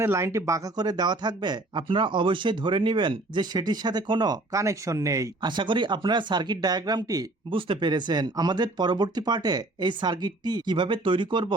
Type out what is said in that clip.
লাইনটি বাঁকা করে দেওয়া থাকবে, আপনারা অবশ্যই ধরে নেবেন যে সেটির সাথে কোনো কানেকশন নেই। আশা করি আপনারা সার্কিট ডায়াগ্রামটি বুঝতে পেরেছেন। আমাদের পরবর্তী পার্টে এই সার্কিটটি কিভাবে তৈরি করব।